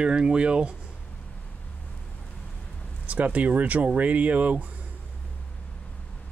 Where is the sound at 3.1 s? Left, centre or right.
Right.